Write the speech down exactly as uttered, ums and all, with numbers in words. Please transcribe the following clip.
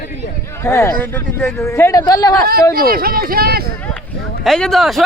হ্যাঁ, সেটা ধরলে ফার্স্ট হইব। এই যে দশ।